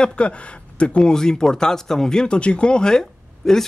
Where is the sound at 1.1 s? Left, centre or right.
Centre.